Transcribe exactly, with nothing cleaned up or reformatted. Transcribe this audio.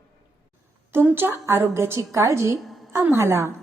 तुमच्या आरोग्याची काळजी आम्हाला.